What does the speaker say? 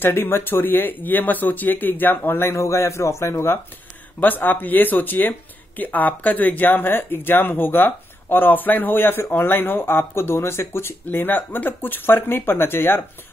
Study मत छोड़िए, ये मत सोचिए कि एग्जाम ऑनलाइन होगा या फिर ऑफलाइन होगा। बस आप ये सोचिए कि आपका जो एग्जाम है, एग्जाम होगा, और ऑफलाइन हो या फिर ऑनलाइन हो, आपको दोनों से कुछ लेना मतलब कुछ फर्क नहीं पड़ना चाहिए यार।